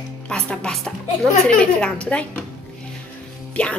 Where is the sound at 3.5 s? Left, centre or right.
Centre.